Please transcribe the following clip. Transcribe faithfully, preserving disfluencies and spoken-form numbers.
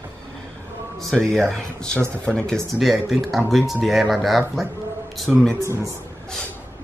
So yeah, it's just a funny case. Today I think I'm going to the island. I have like two meetings.